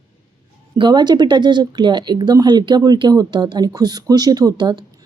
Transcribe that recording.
गव्हाच्या पिठाच्या चकल्या एकदम हलक्या फुलक्या होतात आणि खुसखुशीत होतात.